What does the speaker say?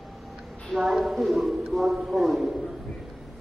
Line 2, North Kennedy.